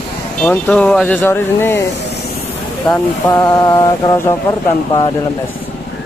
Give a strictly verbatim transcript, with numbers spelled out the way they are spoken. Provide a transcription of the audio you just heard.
Untuk aksesoris ini tanpa crossover, tanpa D L M S.